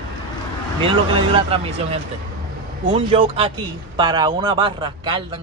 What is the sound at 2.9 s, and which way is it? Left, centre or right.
Speech, centre.